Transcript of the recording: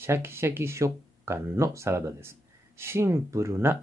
シャキシャキ食感のサラダです。シンプルな。